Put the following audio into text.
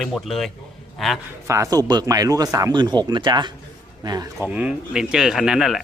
หมดเลยนะฝาสูบเบิกใหม่ลูกก็36,000นะจ๊ะ นะของเรนเจอร์คันนั้นนั่นแหละ